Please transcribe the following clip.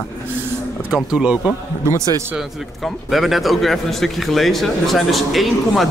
Het kamp toelopen. Ik noem het steeds natuurlijk het kamp. We hebben net ook weer even een stukje gelezen. Er zijn dus 1,3